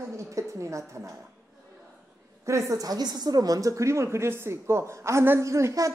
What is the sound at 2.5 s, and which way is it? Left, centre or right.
A woman's voice, right.